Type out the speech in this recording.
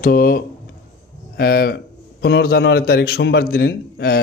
তো 15 জানুয়ারি তারিখ সোমবার দিন।